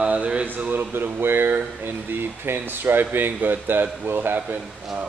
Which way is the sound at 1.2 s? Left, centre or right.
Right.